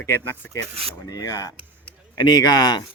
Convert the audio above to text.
เก็ตนักสเก็ตแต่วันนี้ก็ อันนี้ก็